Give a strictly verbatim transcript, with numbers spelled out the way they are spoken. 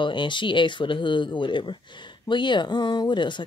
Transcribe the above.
And she asked for the hug or whatever. But yeah, um, what else I